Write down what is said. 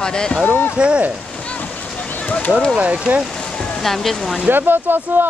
Recorded. I don't care. Do I look like I care? No, I'm just warning. Driver 做事。